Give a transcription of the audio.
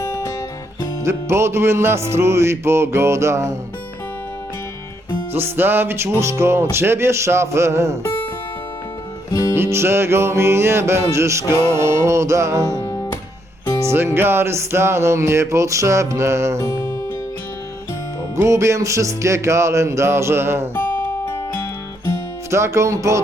Gdy podły nastrój i pogoda, zostawić łóżko, ciebie szafę, niczego mi nie będzie szkoda. Zegary staną niepotrzebne, pogubię wszystkie kalendarze. W taką